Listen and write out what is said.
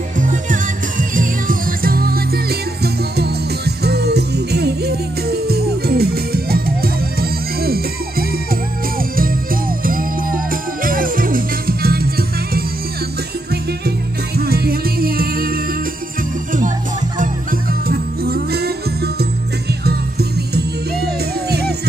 เดินเที่ยวโชว์จะเลี้ยงส้มโอทองดี นานๆจะแป้งไม่ค่อยแห้งไกล เสียงเสียง ฉันกลัวพวกคนบางกอกพูดจาหลอกๆจะให้ออกทีวี เสียง